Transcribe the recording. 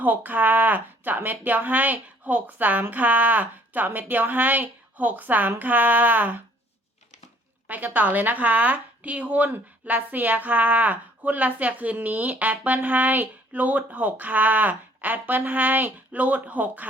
6 ค่ะ เจาะเม็ดเดียวให้ 63 ค่ะ เจาะเม็ดเดียวให้ 63 ค่ะ ไปกันต่อเลยนะคะ ที่หุ้นรัสเซียค่ะ หุ้นรัสเซียคืนนี้แอดเปิลให้รูด 6 ค่ะ แอดเปิลให้รูด 6 ค่ะ